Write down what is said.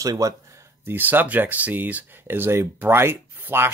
What the subject sees is a bright flash.